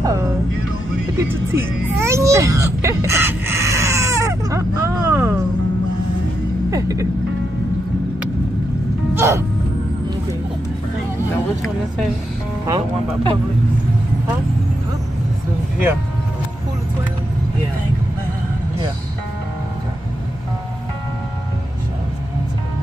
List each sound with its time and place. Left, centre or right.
0.0 s music: centre
6.7 s music: centre
9.1 s music: centre
12.6 s speech: centre